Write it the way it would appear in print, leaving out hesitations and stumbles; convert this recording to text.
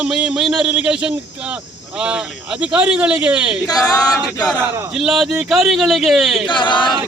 Minor irrigation ಅಧಿಕಾರಿಗಳಿಗೆ, ಜಿಲ್ಲಾಧಿಕಾರಿಗಳಿಗೆ.